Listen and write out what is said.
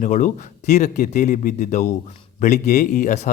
ಮೀನುಗಳು ತೀರಕ್ಕೆ ತೇಲಿ ಬಿದ್ದಿದ್ದವು. ಬೆಳಿಗ್ಗೆ ಈ.